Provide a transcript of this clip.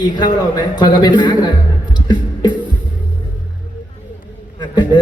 เข้าเราไหม คอยก็เป็นมาร์กเลย หักกันเด้อ